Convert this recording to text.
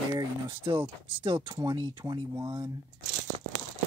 There, you know, still 20, 21.